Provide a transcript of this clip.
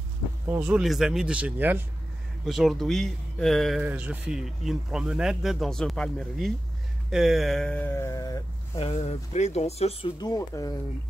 Bonjour les amis de Génial. Aujourd'hui, je fais une promenade dans un palmeraie près dans source d'eau.